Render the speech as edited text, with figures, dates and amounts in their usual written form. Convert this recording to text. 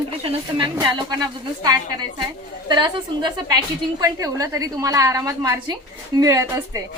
Impression असतं ma'am, ज्या लोकांना बिझनेस स्टार्ट करायचा आहे, तर असं सुंदरसं पॅकेजिंग पण ठेवलं तरी तुम्हाला आरामात मार्जिन मिळत असते.